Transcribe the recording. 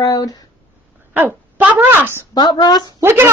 Road. Oh, Bob Ross. Bob Ross. Look at